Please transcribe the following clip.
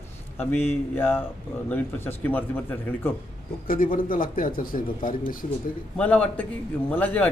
आम्ही या नवीन प्रशासकीय इमारतीमध्ये त्या ठिकाणी करू. तो कधीपर्यंत लागते आचारसंहिता? तारीख निश्चित होते की? मला वाटतं की मला जे